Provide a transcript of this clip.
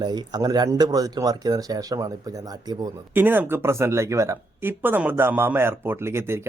അങ്ങനെ രണ്ട് പ്രോജക്റ്റും വർക്ക് ചെയ്തതിന് ശേഷമാണ് ഇപ്പോൾ ഞാൻ നാട്ടിൽ പോകുന്നത്. ഇനി നമുക്ക് പ്രസന്റിലേക്ക് വരാം. ഇപ്പോൾ നമ്മൾ ദമാം എയർപോർട്ടിലേക്ക് എത്തിയിരിക്കുകയാണ്.